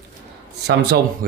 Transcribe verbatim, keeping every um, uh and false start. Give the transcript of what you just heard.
Samsung.